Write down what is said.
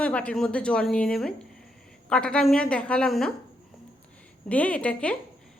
বাটির মধ্যে জল নিয়ে নেবেন। কাটাটা আমি আর দেখালাম না। দিয়ে এটাকে